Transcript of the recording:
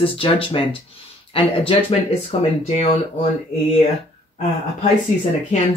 Is judgment. And a judgment is coming down on a Pisces and a Cancer.